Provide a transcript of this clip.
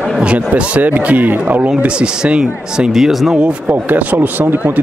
A gente percebe que ao longo desses 100 dias não houve qualquer solução de continuidade.